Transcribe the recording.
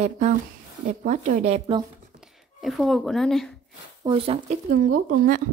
Đẹp không? Đẹp quá trời đẹp luôn. Cái phôi của nó nè, phôi xoắn ít gân guốc luôn á.